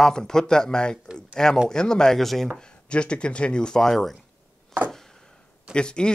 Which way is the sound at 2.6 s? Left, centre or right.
Left.